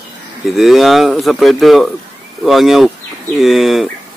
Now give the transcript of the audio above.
ഇത് ഞാൻ സെപ്പറേറ്റ് വാങ്ങിയ.